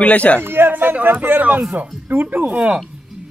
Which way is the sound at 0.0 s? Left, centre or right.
Left.